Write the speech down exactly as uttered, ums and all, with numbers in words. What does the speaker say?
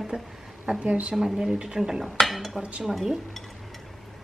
അത്യാവശ്യം മല്ലിയില ഇട്ടിട്ടുണ്ടല്ലോ, അതുകൊണ്ട് കുറച്ച് മതി.